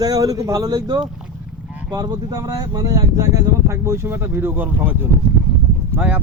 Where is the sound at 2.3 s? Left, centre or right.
Right.